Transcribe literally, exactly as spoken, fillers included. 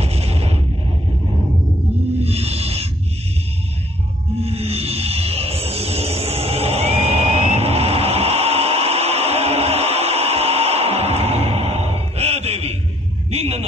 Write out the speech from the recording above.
ದೇವಿ, ನೀನ್ ನನ್ನ.